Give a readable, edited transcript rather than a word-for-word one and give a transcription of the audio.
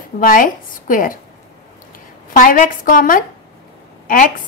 Y square. 5x common, x.